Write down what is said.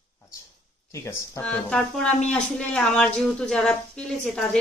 আচ্ছা, ঠিক আছে। তারপর আমি আসলে আমার যেহেতু যারা পেলেছে তাদের।